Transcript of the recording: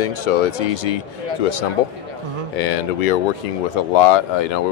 So it's easy to assemble. And we are working with a lot, you know,